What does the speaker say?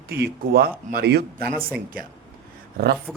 ఎక్కువ మరియు ధన సంఖ్య రఫ్గా.